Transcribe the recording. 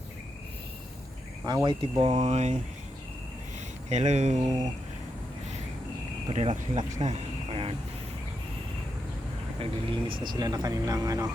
Hi, Whitey boy. Hello. Relax, relax na. Ayan. Naglilinis na sila ng kanilang ano.